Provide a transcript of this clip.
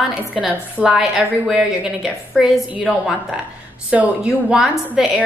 It's gonna fly everywhere. You're gonna get frizz. You don't want that. So you want the air.